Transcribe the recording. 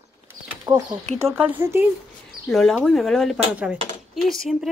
Cojo, quito el calcetín, lo lavo y me vale para otra vez. Y siempre.